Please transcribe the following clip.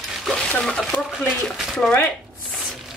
Got some broccoli florets.